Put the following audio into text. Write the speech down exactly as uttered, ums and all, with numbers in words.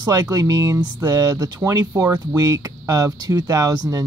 Likely means the, the twenty-fourth week of two thousand.